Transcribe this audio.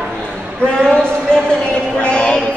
Girls, 5th and 8th grade.